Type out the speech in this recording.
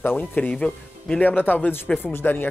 Tão incrível. Me lembra talvez os perfumes da linha.